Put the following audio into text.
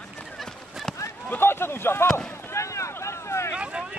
Do końca Nuzia, faul!